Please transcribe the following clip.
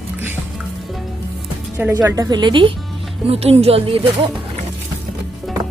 চলো জলটা ফেলে দিই, নতুন জল দিয়ে দেবো।